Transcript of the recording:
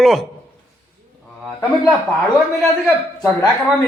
બોલો. તમે પેલા પાડવા મેલ્યા છે કે ઝઘડા કરવા?